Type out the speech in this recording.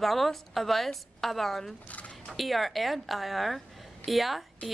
Habamos, habáis, haban. ER and IR, ia,